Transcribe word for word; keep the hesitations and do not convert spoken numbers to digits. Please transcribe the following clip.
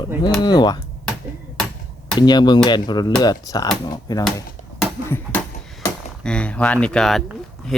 เออว่ะ เป็นยังเบิ่งแว่นพลเลือดสาดออกพี่น้องเอ้ย เออวานนี่ก็เฮ็ด